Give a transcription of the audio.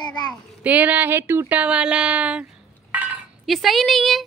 तेरा है टूटा वाला। ये सही नहीं है।